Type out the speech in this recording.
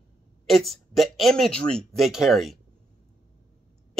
It's the imagery they carry.